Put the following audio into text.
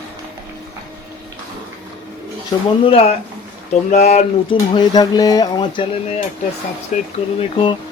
So বন্ধুরা, তোমরা নতুন হয়ে থাকলে আমার চ্যানেলে একটা সাবস্ক্রাইব করে রেখো।